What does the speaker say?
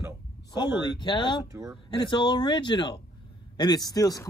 Holy cow. And it's all original. And it's still